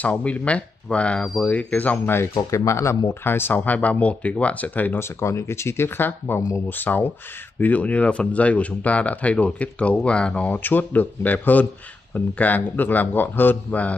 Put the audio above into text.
6 mm. Và với cái dòng này có cái mã là 126231 thì các bạn sẽ thấy nó sẽ có những cái chi tiết khác vào 116. Ví dụ như là phần dây của chúng ta đã thay đổi kết cấu và nó chuốt được đẹp hơn, phần càng cũng được làm gọn hơn và.